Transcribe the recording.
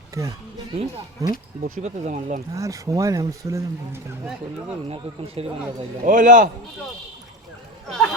কে? হুম। হুম? বসি পাতে যেমন লন। আর সময় নেই, আমি চলে যাবো। চলে যাবি না? কখন শেরে বাংলা যাইলাম। ওলা।